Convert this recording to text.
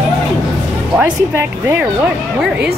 Why is he back there? What? Where is